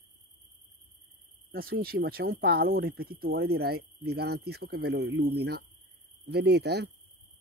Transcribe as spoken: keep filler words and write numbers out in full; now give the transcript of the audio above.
Lassù in cima c'è un palo, un ripetitore direi, vi garantisco che ve lo illumina. Vedete?